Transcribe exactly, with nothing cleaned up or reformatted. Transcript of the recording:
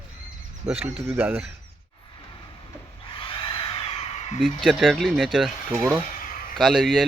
દસ લીટર દૂધ હાજર. બીજ ટેટલી નેચર ઢોકળો કાલે.